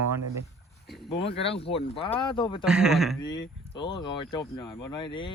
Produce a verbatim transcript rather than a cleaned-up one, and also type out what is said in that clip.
นี่ดิ บ่มันกำลังผลป้าโตไปตำรวจดีโอ้ก็จบหน่อยบ่น้อยเดิ.